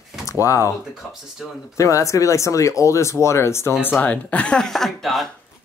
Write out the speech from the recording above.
Wow. Look, the cups are still in the Think about that, that's going to be like some of the oldest water that's still inside. If you drink that,